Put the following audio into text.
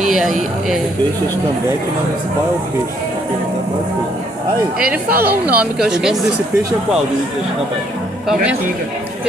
E aí, é. O peixe é escambeque, mas qual é o peixe? Perguntar qual é o peixe. Aí, ele falou o nome que eu esqueci. O nome desse peixe é qual, do escambeque? Piratinga.